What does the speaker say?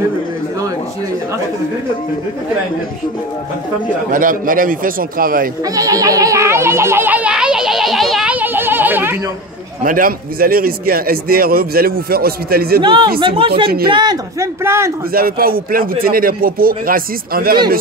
Madame, il fait son travail. Madame, vous allez risquer un SDRE, vous allez vous faire hospitaliser d'office si vous continuez. Je vais me plaindre, je vais me plaindre. Vous n'avez pas à vous plaindre, vous tenez des propos racistes envers un monsieur.